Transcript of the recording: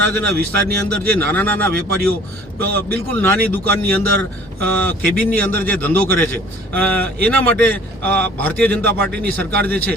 વિસ્તારની અંદર જે નાના નાના વેપારીઓ બિલકુલ નાની દુકાનની અંદર, કેબિનની અંદર જે ધંધો કરે છે, એના માટે ભારતીય જનતા પાર્ટીની સરકાર જે છે.